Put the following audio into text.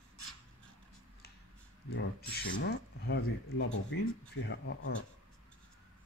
نديرو petit schéma. هذه la bobine فيها A1.